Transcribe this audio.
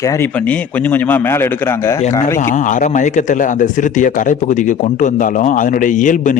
Carry பண்ணி கொஞ்சம் கொஞ்சமா மேல எடுக்கிறாங்க. என்னதான் அரை மயக்கத்துல அந்த சிறுத்தையை கரை பகுதிக்கு கொண்டு வந்தாலும் அதனுடைய இயல்பு.